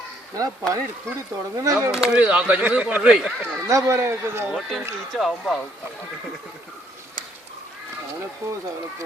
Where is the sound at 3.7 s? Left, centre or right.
Right.